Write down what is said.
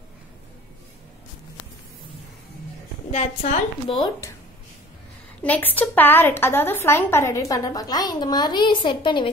That's all boat. Next parrot, அதாவது flying farad எப்படி பண்ணுற பார்க்கலாம். இந்த மாதிரி செட் பண்ணி.